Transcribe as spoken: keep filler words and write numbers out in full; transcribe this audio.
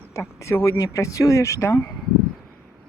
Так, сьогодні працюєш, да?